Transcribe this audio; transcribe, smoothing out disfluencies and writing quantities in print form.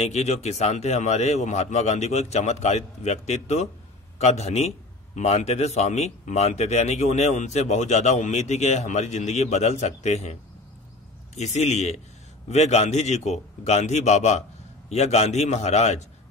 कि जो किसान थे हमारे, वो महात्मा गांधी को एक चमत्कारिक व्यक्तित्व का धनी मानते थे, स्वामी मानते थे, यानी कि उन्हें उनसे बहुत ज़्यादा उम्मीद थी कि हमारी ज़िंदगी बदल सकते हैं। इसीलिए वे गांधी जी को गांधी बाबा या गांधी महाराज।